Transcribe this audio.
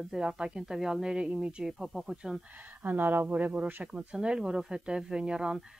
Ձեր արտաքին տվյալները, իմիջի փոփոխություն հնարավոր է որոշեք մտցնել, որովհետև Վեներան